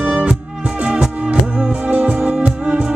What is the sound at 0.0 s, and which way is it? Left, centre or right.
Music, right.